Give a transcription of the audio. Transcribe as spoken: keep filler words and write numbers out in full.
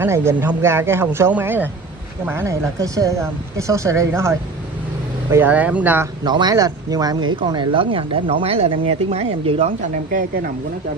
Này nhìn không ra cái thông số máy này, cái mã này là cái cái số series đó thôi. Bây giờ em nổ máy lên, nhưng mà em nghĩ con này lớn nha, để em nổ máy lên em nghe tiếng máy em dự đoán cho anh em cái cái nòng của nó cho.